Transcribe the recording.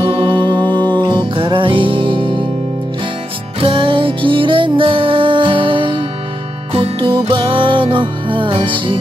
辛い伝えきれない言葉の端。